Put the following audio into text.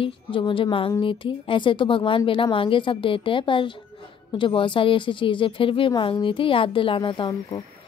जो मुझे मांगनी थी। ऐसे तो भगवान बिना मांगे सब देते हैं, पर मुझे बहुत सारी ऐसी चीज़ें फिर भी मांगनी थी, याद दिलाना था उनको।